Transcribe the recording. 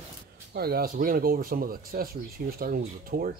All right, guys, so we're gonna go over some of the accessories here, starting with the torch.